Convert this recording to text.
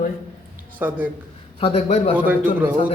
সাদেক। সাদেক ভাইর বাসা, বুঝছেন নি?